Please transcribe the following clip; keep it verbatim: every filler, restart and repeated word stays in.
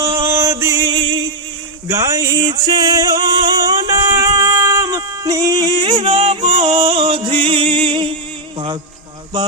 নদী গাইছে ও নাম নিরবধি। পাক।